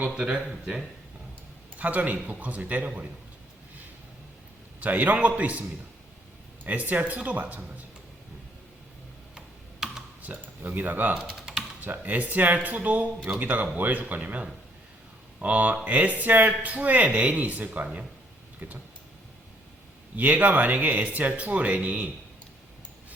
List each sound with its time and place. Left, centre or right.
0.1 s speech: centre
1.8 s speech: right
4.8 s speech: right
6.7 s speech: right
9.8 s computer keyboard: centre
10.2 s speech: right
11.3 s typing: centre
11.8 s speech: right
15.4 s speech: right
20.1 s speech: right